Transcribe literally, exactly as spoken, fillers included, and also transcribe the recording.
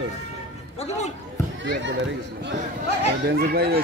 দুই এক গোল হেরে গেছিল। বেঞ্জের ভাই।